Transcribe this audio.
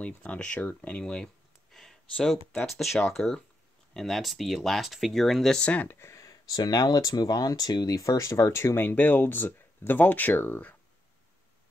Not a shirt, anyway. So, that's the Shocker, and that's the last figure in this set. So now let's move on to the first of our two main builds, the Vulture.